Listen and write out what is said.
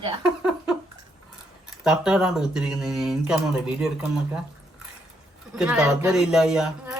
തട്ടേടാണ്ട് കുത്തിരിക്കുന്ന എനിക്കറിഞ്ഞൂടെ video എടുക്കാൻ നോക്കാം. എനിക്ക് താല്പര്യമില്ല അയ്യാ.